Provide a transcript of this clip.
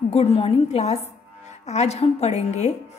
Good morning class. आज हम पढ़ेंगे।